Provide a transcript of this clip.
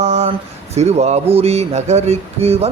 சிறுவாபுரி நகருக்கு.